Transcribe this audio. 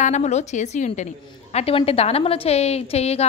దానములు చేసి ఉంటిని. అటువంటి దానములు చేయగా.